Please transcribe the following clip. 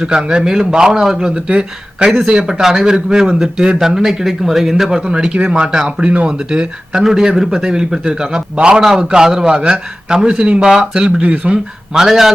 இருக்காங்க. மேலும் பாவனா அவர்கள் வந்துட்டு கைது செய்யப்பட்ட அனைவருக்குமே வந்துட்டு தண்டனை கிடைக்கும் வரை எந்த படத்தும் நடிக்கவே மாட்டேன் அப்படின்னு வந்துட்டு தன்னுடைய விருப்பத்தை வெளிப்படுத்தியிருக்காங்க. பாவனாவுக்கு ஆதரவாக தமிழ் சினிமா செலிபிரிட்டிஸும் மலையாள